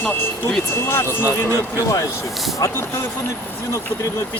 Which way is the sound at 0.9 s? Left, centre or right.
Left.